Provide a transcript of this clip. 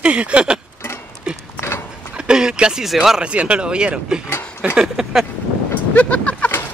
Casi se va recién, no lo vieron.